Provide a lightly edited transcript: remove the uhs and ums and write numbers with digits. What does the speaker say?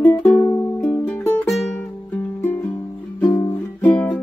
(no speech)